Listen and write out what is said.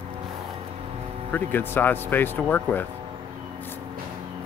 Pretty good size space to work with.